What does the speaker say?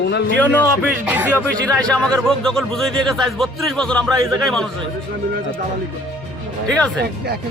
TNO office, DC office, এরা এসে আমাদের ভোগ দখল বুঝিয়ে দিয়ে গেছে। আজ 32 বছর আমরা এই জায়গায় মানুষ হয়েছি, ঠিক আছে।